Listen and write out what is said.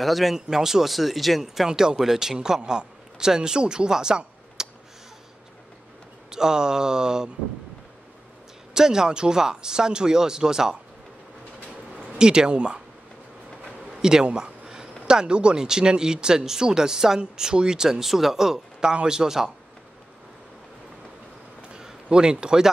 他这边描述的是一件非常吊诡的情况哈，整数除法上，正常的除法3除以2是多少？1.5嘛，1.5嘛。但如果你今天以整数的3除以整数的2，答案会是多少？如果你回答。